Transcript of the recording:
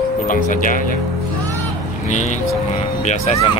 Pulang saja ya. Ini sama biasa sama.